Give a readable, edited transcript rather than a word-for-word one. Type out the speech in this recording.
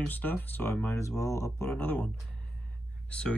New stuff, so I might as well upload another one. So.